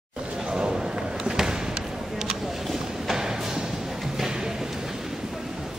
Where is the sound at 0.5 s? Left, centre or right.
Right.